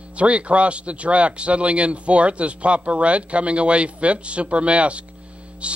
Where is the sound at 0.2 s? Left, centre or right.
Right.